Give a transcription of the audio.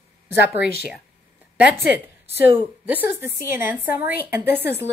Zaporizhzhia. That's it. So this is the CNN summary, and this is